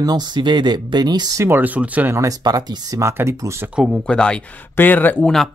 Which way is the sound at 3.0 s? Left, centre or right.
Right.